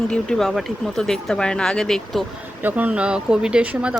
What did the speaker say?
Duty বাবা ঠিক মতো দেখতে পারে না। আগে দেখতো যখন কোভিডের সময়।